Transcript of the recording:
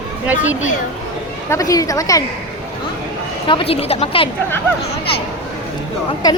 Dengan cili. Kenapa cili tak makan? Kenapa cili tak makan? Makan. Makan.